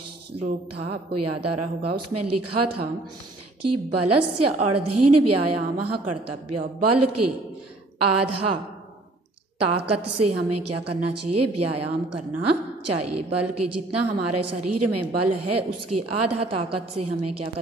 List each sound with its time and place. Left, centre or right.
0.7 s a woman's voice: right
9.6 s a woman's voice: right